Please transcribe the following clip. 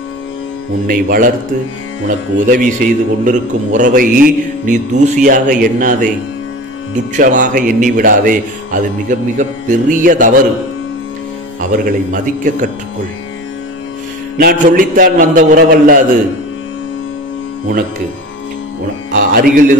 உன்னை வளர்த்து உனக்கு உதவி செய்து கொண்டிருக்கும் உறவை நீ தூசியாக எண்ணாதே, துச்சமாக எண்ணிவிடாதே. அது மிக மிக பெரிய தவறு. அவர்களை மதிக்க கற்றுக்கொள். நான் சொல்லித்தான் வந்த உறவல்ல அது. உனக்கு அருகில்.